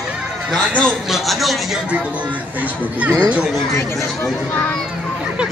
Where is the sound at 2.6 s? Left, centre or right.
Right.